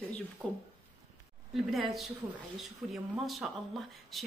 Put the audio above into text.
تعجبكم. البنات شوفوا معايا، شوفوا لي ما شاء الله شي.